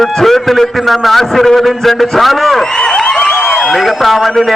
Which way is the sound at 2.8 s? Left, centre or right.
Left.